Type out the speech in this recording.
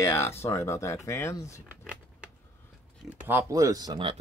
Yeah, sorry about that, fans. You pop loose. I'm going to have to